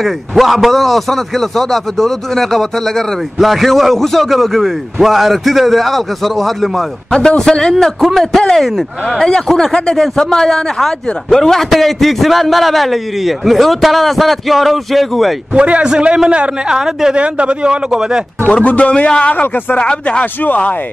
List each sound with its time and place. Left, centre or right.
0.3 s a man's voice: centre
7.2 s a man's voice: centre
15.5 s a man's voice: right
16.7 s a man's voice: centre
17.1 s a man's voice: right
18.6 s a man's voice: left
19.3 s a man's voice: left
19.8 s a man's voice: left